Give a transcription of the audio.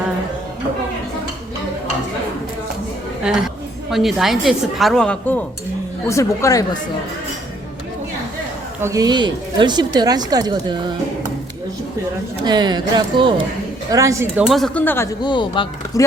예. 언니 나인댄스 바로 와갖고 옷을 못 갈아입었어. 여기 10시부터 11시까지거든. 10시부터 11시. 네, 그래갖고 11시 넘어서 끝나가지고 막.